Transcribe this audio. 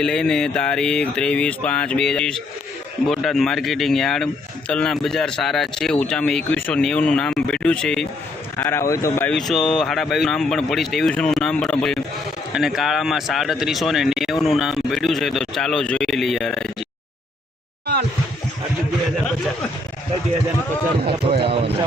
લઈને તારીખ 23/5/2000, Botad marketing yard. તલના બજાર સારા છે. ઊંચામાં 2190નું નામ પડ્યું છે. સારા હોય તો 2200, 22.5 નામ પણ પડી, 2300નું નામ પણ પડ્યું અને કાળામાં 3790નું નામ પડ્યું છે. તો ચાલો જોઈ લઈએ હરાજી. 2050, 2050 રૂપિયા.